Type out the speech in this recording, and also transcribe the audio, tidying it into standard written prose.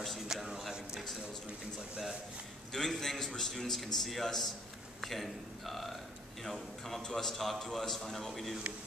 In general, having bake sales, doing things like that. Doing things where students can see us, can come up to us, talk to us, find out what we do.